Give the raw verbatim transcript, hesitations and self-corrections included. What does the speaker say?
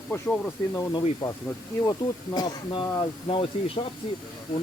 Пішов рости новий пасинок. І отут на, на, на оцій шапці у